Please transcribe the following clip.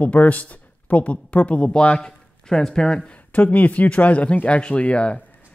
Burst, purple to black, transparent. Took me a few tries. I think actually.